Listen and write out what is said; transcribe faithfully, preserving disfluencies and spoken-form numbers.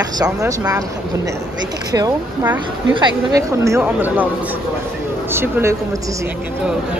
Ergens anders, maar weet ik veel. Maar nu ga ik nu ik gewoon een heel ander land. Super leuk om het te zien. Ik ook.